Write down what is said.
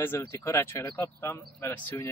Ezelőtti karácsonyra kaptam, vele szőnyeg.